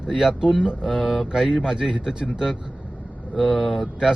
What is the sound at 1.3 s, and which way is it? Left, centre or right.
Speech, right.